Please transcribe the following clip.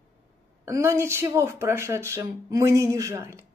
Но ничего в прошедшем мне не жаль.